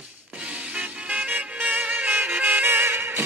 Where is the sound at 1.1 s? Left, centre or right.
Right.